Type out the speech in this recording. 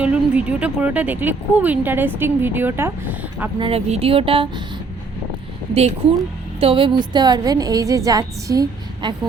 চলুন ভিডিওটা পুরোটা দেখলে খুব ইন্টারেস্টিং ভিডিওটা, আপনারা ভিডিওটা দেখুন তবে বুঝতে পারবেন। এই যে যাচ্ছি এখন।